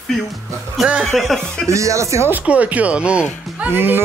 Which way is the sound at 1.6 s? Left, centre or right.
Right.